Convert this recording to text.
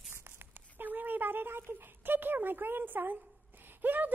Don't worry about it. I can take care of my grandson. He'll